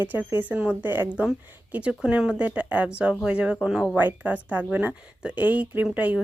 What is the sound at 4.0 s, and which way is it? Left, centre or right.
Speech, right.